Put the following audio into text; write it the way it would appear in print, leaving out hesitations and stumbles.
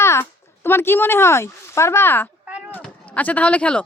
তোমার কি মনে হয়, পারবা? আচ্ছা তাহলে খেলো।